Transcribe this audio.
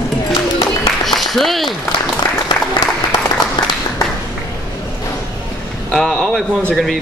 Shame! All my poems are going to be